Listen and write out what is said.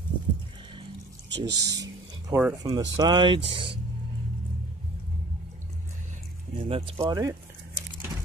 Just pour it from the sides, and that's about it.